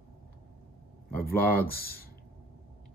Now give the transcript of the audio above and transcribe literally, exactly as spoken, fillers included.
My vlogs.